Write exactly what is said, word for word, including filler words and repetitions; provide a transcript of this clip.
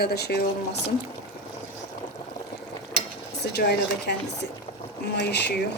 Da şey olmasın. Sıcağıyla da kendisi mayışıyor.